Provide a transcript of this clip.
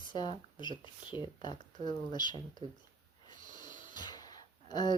Вже такі, так, то лише тоді.